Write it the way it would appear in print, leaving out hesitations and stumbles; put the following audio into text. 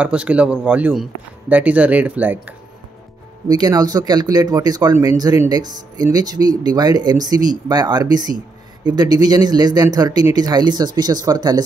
Corpuscular volume, that is a red flag. We can also calculate what is called Mentzer index, in which we divide MCV by RBC. If the division is less than 13, it is highly suspicious for thalassemia.